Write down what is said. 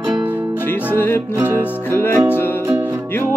She's a hypnotist collector. You.